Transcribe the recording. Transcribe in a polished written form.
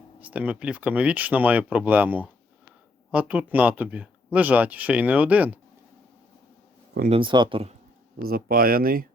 З тими плівками вічно маю проблему. А тут на тобі. Лежать, ще й не один. Конденсатор запаяний.